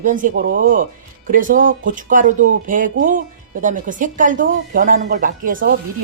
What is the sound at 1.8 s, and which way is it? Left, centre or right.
Speech, right.